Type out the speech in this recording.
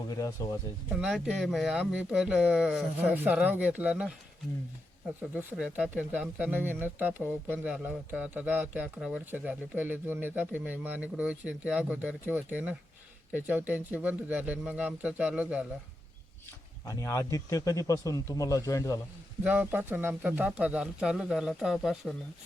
वगैरे असं वाचायचं? नाही, ते म्हणजे आम्ही पहिलं सराव घेतला ना. असं दुसऱ्या ताफ्यांचा आमचा नवीनच ताफा ओपन झाला होता. आता 10 ते 11 वर्ष झाले. पहिले जुने ताफे म्हणजे माणिक डोळचे ते अगोदरचे होते ना, त्याच्यावर त्यांची बंद झाले आणि मग आमचा चालू झाला. आणि आदित्य कधीपासून तुम्हाला जॉईंट झाला? जेव्हापासून आमचा ताफा झाला, चालू झाला तेव्हापासूनच.